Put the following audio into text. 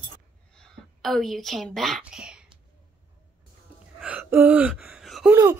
Oh, you came back. Oh no!